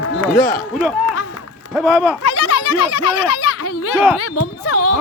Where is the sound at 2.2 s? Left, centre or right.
Left.